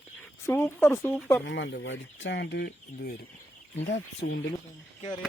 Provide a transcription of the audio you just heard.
Super super. വലിച്ചങ്ങോട്ട് ഇത് വരും. എന്താ ചൂണ്ടൽ?